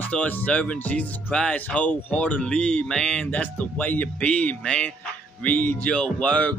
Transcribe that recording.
Start serving Jesus Christ wholeheartedly, man. That's the way you be, man. Read your word.